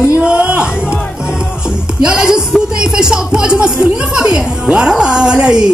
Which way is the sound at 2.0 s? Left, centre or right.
Centre.